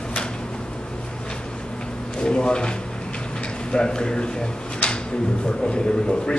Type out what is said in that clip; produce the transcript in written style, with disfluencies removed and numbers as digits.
Hold on. Back here, can't do the report. Okay, there we go.